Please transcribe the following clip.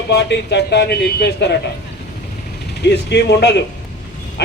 పాటు ఈ చట్టాన్ని నిలిపేస్తారట. ఈ స్కీమ్ ఉండదు.